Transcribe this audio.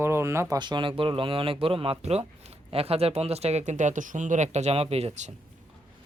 বড় ওড়না, পাশে অনেক বড়, লংয়ে অনেক বড়। মাত্র 1050 টাকা কিন্তু এত সুন্দর একটা জামা পেয়ে যাচ্ছেন।